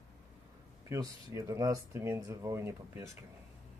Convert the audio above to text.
Pius XI międzywojnie papieskie.